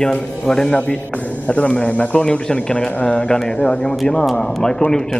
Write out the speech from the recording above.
කියන වැටෙන්නේ අපි ඇත්තටම මැක්‍රෝ නියුට්‍රිෂන් කියන ගණයට. ඒ වගේම තියෙනවා මයික්‍රෝ නියුට්‍රිෂන්.